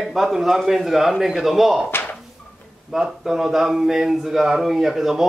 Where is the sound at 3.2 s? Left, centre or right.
Centre.